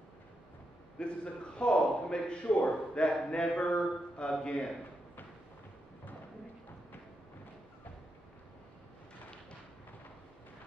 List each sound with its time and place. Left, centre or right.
0.9 s speech: left